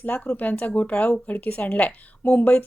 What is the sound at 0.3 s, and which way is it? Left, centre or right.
Speech, left.